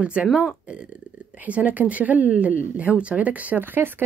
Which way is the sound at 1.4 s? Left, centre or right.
Right.